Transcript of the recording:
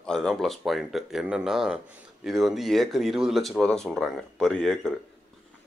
அதுதான் plus point. என்னென்னா இது வந்து ஏக்கர் 20 லட்ச ரூபா தான் சொல்கிறாங்க பர் ஏக்கர்.